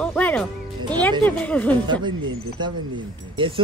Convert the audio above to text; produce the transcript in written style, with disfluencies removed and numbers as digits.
Bueno, siguiente pregunta. Está pendiente, está pendiente. Eso.